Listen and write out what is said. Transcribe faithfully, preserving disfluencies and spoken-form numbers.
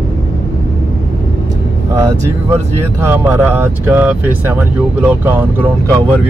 जी viewers, ये था हमारा आज का phase seven you block का ऑन ग्राउंड का ओवरव्यू।